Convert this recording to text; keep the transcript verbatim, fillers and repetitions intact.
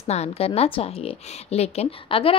स्नान करना चाहिए। लेकिन अगर।